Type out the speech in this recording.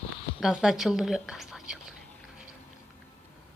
Gazlar çıldırıyor. Gazlar çıldırıyor.